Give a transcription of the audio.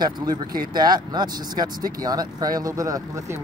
Have to lubricate that. No, it's just got sticky on it. Probably a little bit of lithium.